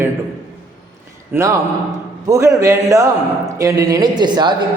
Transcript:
வேண்டும். நாம் புகழ் வேண்டாம் என்று நினைத்து சாதி.